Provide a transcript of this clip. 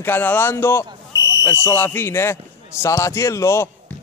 Incanalando verso la fine, Salatiello.